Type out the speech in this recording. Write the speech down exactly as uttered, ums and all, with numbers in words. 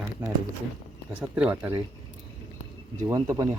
आहेत नाही रे कसे कशात तरी वाटतं रे जिवंतपणे.